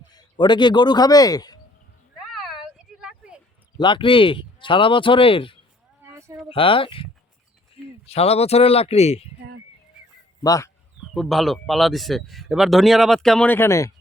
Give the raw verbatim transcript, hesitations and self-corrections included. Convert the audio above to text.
ওটা কি গরু খাবে? লাকড়ি সারা বছরের? হ্যাঁ, সারা বছরের লাকড়ি। বাহ, খুব ভালো পালা দিছে। এবার ধনিয়ার আবাদ কেমন এখানে?